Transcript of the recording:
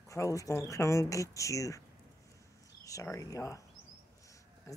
Crow's gonna come and get you. Sorry, y'all. I